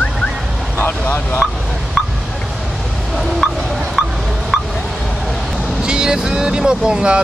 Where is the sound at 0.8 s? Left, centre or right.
Left.